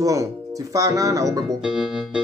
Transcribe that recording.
Wɔn ti fa naa na wobɛbɔ.